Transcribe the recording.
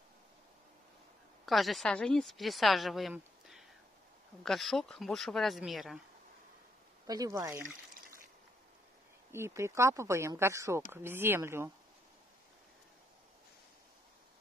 Каждый саженец пересаживаем в горшок большего размера. Поливаем и прикапываем горшок в землю.